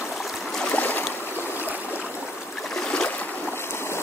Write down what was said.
(no speech)